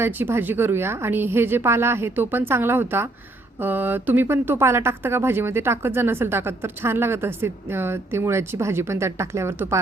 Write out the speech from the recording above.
मुळ्याची भाजी करूया. आणि हे जे पाला आहे तो पण चांगला होता. तुम्ही पण तो पाला टाकता का भाजीमध्ये? टाकत जा, नसेल टाकत तर छान लागत असते ते मुळ्याची भाजी पण त्यात टाकल्यावर तो पाला.